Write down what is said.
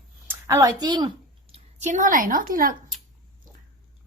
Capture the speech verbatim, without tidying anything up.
อร่อยจริง ชิ้นเท่าไหร่เนาะที่เรา